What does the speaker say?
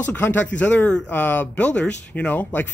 Also contact these other builders, you know, like